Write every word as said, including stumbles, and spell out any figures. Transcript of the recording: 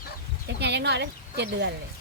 จักใหญ่จักน้อยได้เจ็ดเดือนเลย